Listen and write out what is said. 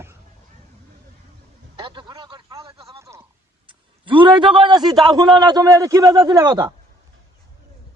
জুড়েই তো কইতাছি, তাও শোনা না তুমি, এটা কি বেজা দিলে কথা?